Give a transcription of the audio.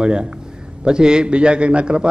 મળ્યા. પછી બીજા કંઈકના કૃપા.